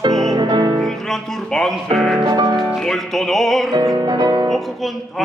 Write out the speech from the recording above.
Un gran turbante, molto onor, poco contante.